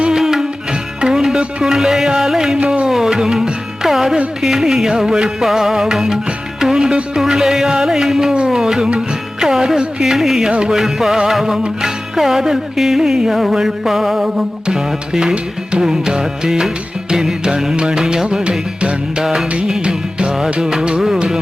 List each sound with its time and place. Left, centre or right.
0.0 s music: centre
2.6 s music: centre